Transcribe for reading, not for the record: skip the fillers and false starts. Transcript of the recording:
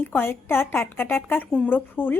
কয়েকটা টাটকা টাটকা কুমড়ো ফুল।